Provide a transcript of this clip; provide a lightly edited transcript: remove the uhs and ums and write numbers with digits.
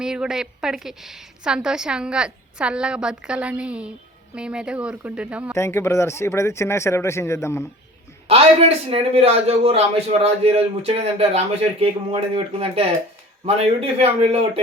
మీరు కూడా ఎప్పటికీ సంతోషంగా చల్లగా బతకాలని మేమైతే కోరుకుంటున్నాం. Thank you brothers. ఇప్పుడైతే చిన్నగా సెలబ్రేషన్ చేద్దాం మనం. హాయ్ ఫ్రెండ్స్, నేను మీ రాజోగు రామేశ్వర రాజు. ఈరోజు ముచ్చట ఏంటంటే రామేశ్వర్ కేక్ ముంగడ ఎందుకు పెట్టుకుందంటే మన యూట్యూబ్ ఫ్యామిలీలో.